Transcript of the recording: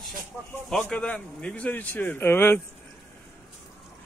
Hakikaten ne güzel içiyor. Evet.